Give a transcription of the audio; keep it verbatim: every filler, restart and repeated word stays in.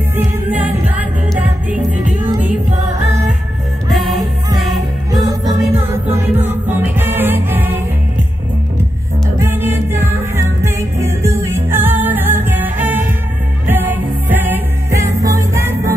Seen anybody do that things you do before. They say, move for me, move for me, move for me, eh, eh. When you're down, I make you do it all again. They say, dance for me, dance for